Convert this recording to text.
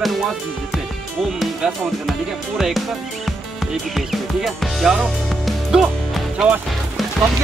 वहाँ से खींच देते हैं, वो वैसा मत करना, ठीक है? पूरा एक ही पेज पे, ठीक है? तैयार हो? गो, शाबाश।